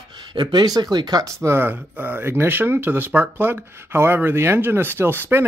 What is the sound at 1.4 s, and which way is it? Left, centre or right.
Speech, right.